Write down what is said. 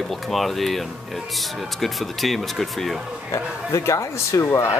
Commodity, and it's good for the team. It's good for you. Yeah. The guys who I